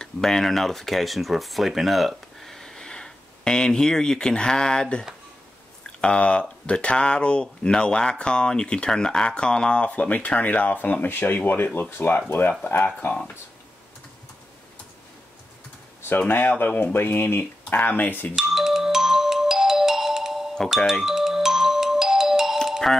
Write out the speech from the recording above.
Banner notifications were flipping up. And here you can hide the title, no icon. You can turn the icon off. Let me turn it off and let me show you what it looks like without the icons. So now there won't be any iMessage. Okay.